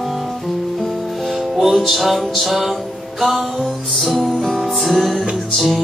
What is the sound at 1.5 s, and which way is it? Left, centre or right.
Music, centre.